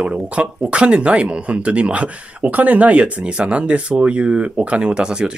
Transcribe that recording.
俺お金ないもん、本当に今。お金ないやつにさ、なんでそういうお金を出させようと。